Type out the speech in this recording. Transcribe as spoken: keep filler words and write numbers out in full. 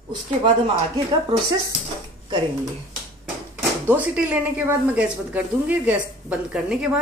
उसके बाद हम आगे का प्रोसेस करेंगे। तो दो सीटी लेने के बाद मैं गैस बंद कर दूंगी। गैस बंद करने के बाद।